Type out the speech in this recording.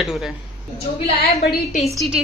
जो भी लाया है बड़ी टेस्टी।